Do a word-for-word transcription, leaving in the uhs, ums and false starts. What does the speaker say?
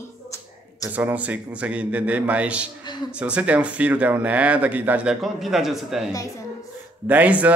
O pessoal não sei, consegue entender, mas se você tem um filho, tem um neto, que idade dele? Que idade você tem? Dez anos. Dez.